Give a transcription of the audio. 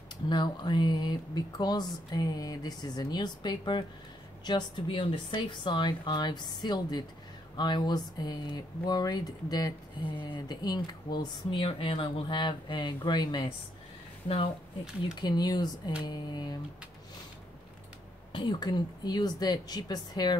Now, because this is a newspaper, just to be on the safe side, I've sealed it. I was worried that the ink will smear and I will have a gray mess. Now you can use the cheapest hair.